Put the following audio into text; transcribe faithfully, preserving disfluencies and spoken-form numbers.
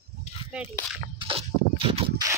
बैठिए।